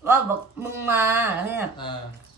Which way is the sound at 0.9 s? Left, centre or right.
Centre.